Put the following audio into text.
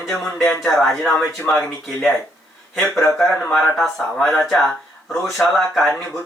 धनंजय मुंडे यांच्या राजीनाम्याची मागणी केली आहे. हे प्रकरण मराठा समाजाच्या रोषाला कारणीभूत.